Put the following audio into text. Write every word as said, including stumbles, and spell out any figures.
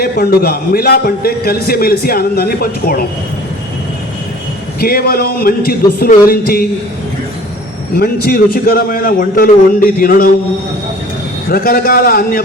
పండుగ. మిలాప్ అంటే కలిసిమెలిసి ఆనందాన్ని పంచుకోవడం. కేవలం మంచి దుస్తులు ధరించి, మంచి రుచికరమైన వంటలు వండి తినడం, రకరకాల అన్య.